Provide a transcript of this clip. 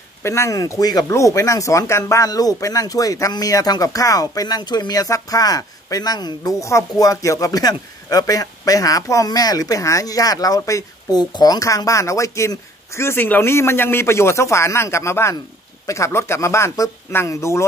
ไปนั่งคุยกับลูกไปนั่งสอนการบ้านลูกไปนั่งช่วยทำเมียทำกับข้าวไปนั่งช่วยเมียซักผ้าไปนั่งดูครอบครัวเกี่ยวกับเรื่อง ไปหาพ่อแม่หรือไปหาญาติเราไปปลูกของข้างบ้านเอาไว้กินคือสิ่งเหล่านี้มันยังมีประโยชน์สักฝ่านั่งกลับมาบ้านไปขับรถกลับมาบ้านปุ๊บนั่งดูรถ